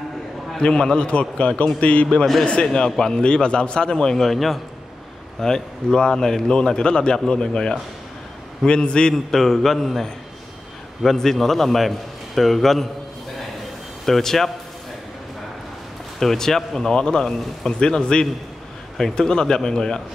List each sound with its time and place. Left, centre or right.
0.6 s a man's voice: left
2.6 s a man's voice: centre
9.1 s a man's voice: centre
11.1 s a man's voice: centre
14.0 s a man's voice: centre
16.2 s a man's voice: centre